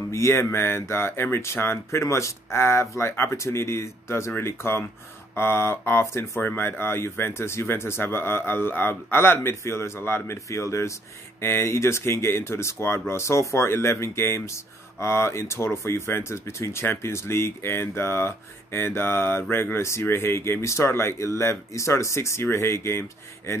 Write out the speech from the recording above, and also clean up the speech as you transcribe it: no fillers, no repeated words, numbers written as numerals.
Yeah, man, Emre Can pretty much have like opportunity doesn't really come often for him at Juventus. Juventus have a lot of midfielders, and he just can't get into the squad, bro. So far, 11 games in total for Juventus between Champions League and regular Serie A game. He started like 11. He started 6 Serie A games and